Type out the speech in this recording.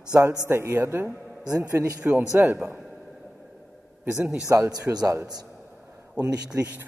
Salz der Erde sind wir nicht für uns selber. Wir sind nicht Salz für Salz und nicht Licht.